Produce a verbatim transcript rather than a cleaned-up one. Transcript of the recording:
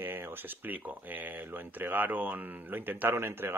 Eh, os explico, eh, lo entregaron, lo intentaron entregar.